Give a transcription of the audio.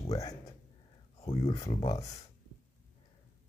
واحد، خيول في الباص.